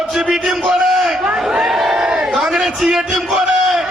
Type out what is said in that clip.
बी team कोण आहे? काँग्रेसची ए टीम कोण आहे?